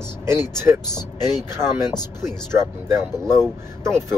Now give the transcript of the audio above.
Any tips, any comments, please drop them down below. Don't feel